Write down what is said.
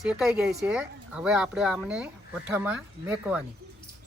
શેકાઈ ગઈ છે. હવે આપણે આમને ભઠ્ઠામાં મેકવાની.